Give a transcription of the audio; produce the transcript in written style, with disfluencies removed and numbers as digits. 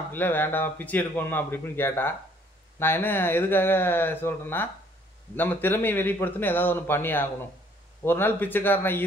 இல்லை வேண்டாமா, பிச்சை எடுக்கணுமா அப்படி இப்படின்னு கேட்டால், நான் என்ன எதுக்காக சொல்கிறேன்னா, நம்ம திறமையை வெளிப்படுத்தணும், ஏதாவது ஒன்று பண்ணி ஆகணும். ஒரு நாள் பிச்சைக்காரனை.